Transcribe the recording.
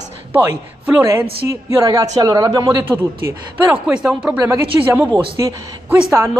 Poi Florenzi, io ragazzi, allora l'abbiamo detto tutti, però questo è un problema che ci siamo posti quest'anno.